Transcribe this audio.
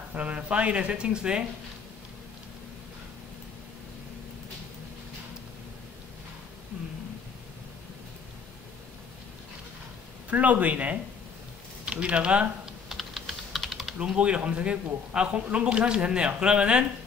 그러면 파일의 settings에 플러그인에 여기다가 롬복이를 검색했고, 아, 롬복이 설치됐네요. 그러면은